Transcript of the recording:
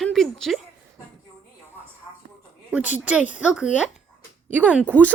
챙기지? 뭐 진짜 있어 그게? 이건 고수.